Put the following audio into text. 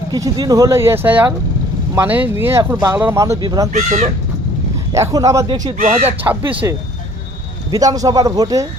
কিছুদিন হলো এসআইআর মানে নিয়ে এখন বাংলার মানুষ বিভ্রান্ত ছিল। এখন আবার দেখছি 2026-এ বিধানসভার ভোটে।